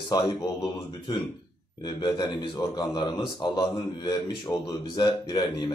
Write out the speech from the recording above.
Sahip olduğumuz bütün bedenimiz, organlarımız Allah'ın vermiş olduğu bize birer nimet.